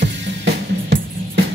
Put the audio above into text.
(no speech)